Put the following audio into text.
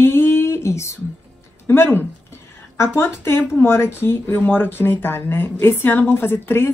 E isso. Número 1. Há quanto tempo mora aqui? Eu moro aqui na Itália, né? Esse ano vão fazer 13